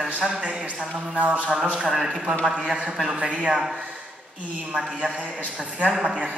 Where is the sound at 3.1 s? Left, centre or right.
Right.